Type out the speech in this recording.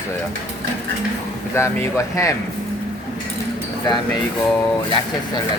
그 다음에 이거 햄, 그 다음에 이거 야채 샐러드.